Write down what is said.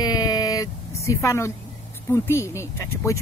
Si fanno spuntini, cioè poi.